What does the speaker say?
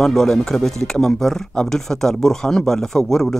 ሉዓላዊ ምክር ቤት ሊቀመንበር አብዱልፈታህ አልቡርሃን ባለፈው ወር ወደ